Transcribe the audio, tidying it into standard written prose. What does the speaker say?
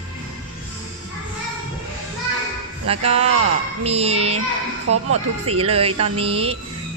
แล้วก็มีครบหมดทุกสีเลยตอนนี้